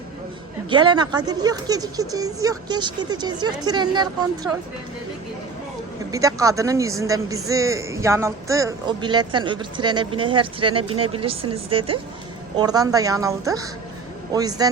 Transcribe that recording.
Gelene kadar yok gecikeceğiz, yok geç gideceğiz, yok trenler kontrol. Bir de kadının yüzünden bizi yanılttı. O biletle öbür trene bine, her trene binebilirsiniz dedi. Oradan da yanıldık. O yüzden.